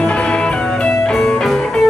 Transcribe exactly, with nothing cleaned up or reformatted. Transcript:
(no speech)